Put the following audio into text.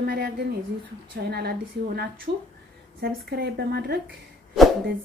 መጀመሪያ ግን የዚህ YouTube channel አዲስ የሆናችሁ subscribe በማድረግ እንደዚህ።